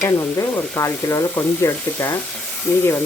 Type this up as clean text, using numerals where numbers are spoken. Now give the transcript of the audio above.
Mutton வந்து ஒரு 1/4 கிலோவில் கொஞ்சம் எடுத்துட்டேன். மீதி வந்து.